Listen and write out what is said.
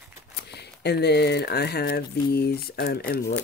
And then I have these envelopes.